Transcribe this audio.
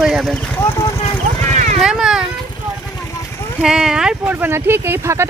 হয়ে যাবে। হ্যাঁ মা, হ্যাঁ আর পড়বে না, ঠিক এই ফাঁকাটা।